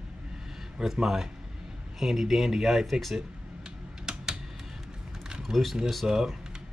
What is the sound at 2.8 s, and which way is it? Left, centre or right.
Speech, centre.